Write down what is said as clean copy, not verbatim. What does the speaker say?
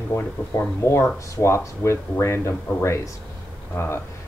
Going to perform more swaps with random arrays.